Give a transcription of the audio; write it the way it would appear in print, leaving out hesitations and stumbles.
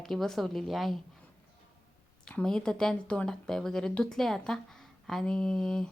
टाकी बसवलेली आहे. मग इथं त्याने तोंड हातपाय वगैरे धुतले आता आणि.